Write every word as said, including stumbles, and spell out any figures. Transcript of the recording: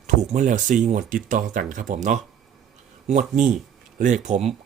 ถูกมาแล้วสี่งวดติดต่อกันครับผมเนาะ งวดนี้เลขผม